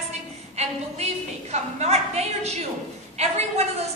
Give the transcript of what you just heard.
And believe me, come May or June, every one of those